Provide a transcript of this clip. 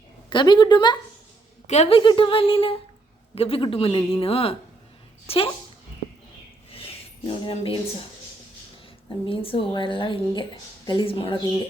ಗಬ್ಬಿ ಗುಡ್ಡುಮ, ಗಬ್ಬಿ ಗುಡ್ಡುಮ ನೀನು, ಗಬ್ಬಿ ಗುಡ್ಡುಮನ ನೀನು. ಛೇ, ನೋಡಿ ನಮ್ಮ ಬೀನ್ಸು ಹೂವು ಎಲ್ಲ ಹಿಂಗೆ ಗಲೀಜು ಮಾಡೋದು ಹಿಂಗೆ.